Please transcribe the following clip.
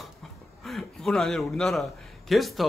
뿐 아니라 우리나라 게스트.